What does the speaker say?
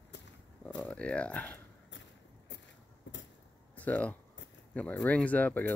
Oh yeah. So, got my rings up. I got